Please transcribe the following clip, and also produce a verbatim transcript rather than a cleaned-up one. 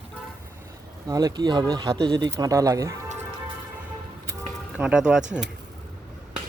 নাহলে কি হবে, হাতে যদি কাঁটা লাগে, কাঁটা তো আছে।